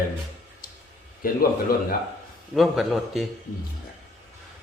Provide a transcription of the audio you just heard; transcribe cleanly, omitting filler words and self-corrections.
เขียนร่วมกันล้นแล้ว ร่วมกันโลดติ อืม